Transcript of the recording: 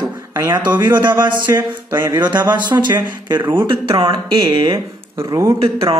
અહીંયા તો વિરોધાભાસ છે, તો અહીંયા વિરોધાભાસ શું છે કે રૂટ 3 એ રૂટ 3.